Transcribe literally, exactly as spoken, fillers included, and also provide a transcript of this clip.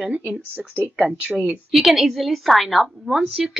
In sixty countries. You can easily sign up. Once you